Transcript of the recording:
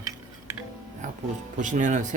딱 보시면은.